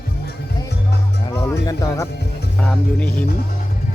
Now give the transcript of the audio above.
รอลุ้นกันต่อครับพราหมณ์อยู่ในหิน